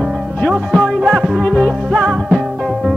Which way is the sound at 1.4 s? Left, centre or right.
Left.